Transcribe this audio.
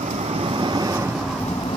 (no speech)